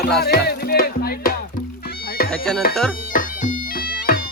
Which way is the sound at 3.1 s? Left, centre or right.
Left.